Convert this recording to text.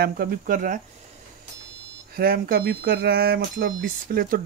RAM का beep कर रहा है, रैम का बीप कर रहा है, मतलब डिस्प्ले तो।